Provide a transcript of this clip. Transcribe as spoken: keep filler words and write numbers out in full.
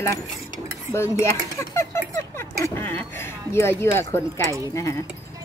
ละ เบิ่งเฮีย เยื่อเยื่อคนไก่นะคะ